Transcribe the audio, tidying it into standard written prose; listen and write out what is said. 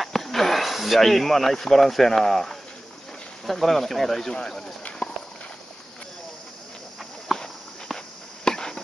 いや、今ナイスバランスやな。ごめんごめん。大丈夫って感じです。